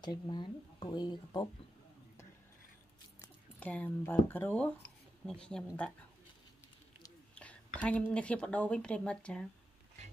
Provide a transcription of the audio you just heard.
ចេញបានគួយវាកពុបចាអំបិលគ្រួនេះខ្ញុំដាក់ផាខ្ញុំនេះខ្ញុំបដូរវិញប្រិមិត្តចា។